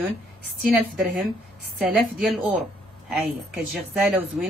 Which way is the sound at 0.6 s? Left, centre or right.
Centre.